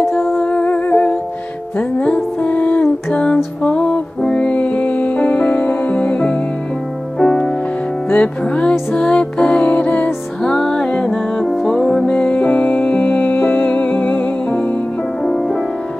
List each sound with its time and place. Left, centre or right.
0.4 s humming: centre
1.8 s music: left
7.2 s music: centre
8.1 s music: centre
10.4 s music: centre
12.1 s music: left
15.2 s music: centre